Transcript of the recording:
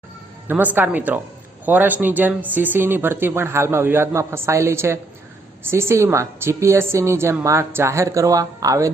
નમસ્કાર મિત્રો, ફોરેસ્ટની જેમ સીસીઈની ભરતી પણ હાલમાં વિવાદમાં ફસાયેલી છે. સીસીઈમાં જીપીએસસીની જેમ માર્ક જાહેર કરવા આવેદન.